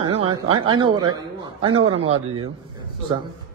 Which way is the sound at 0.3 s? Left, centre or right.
Centre.